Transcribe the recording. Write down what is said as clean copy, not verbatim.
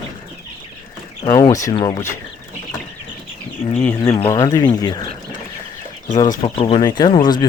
А ось він, мабуть. Ні, нема, де він є. Зараз попробую знайти. А ну розбіг.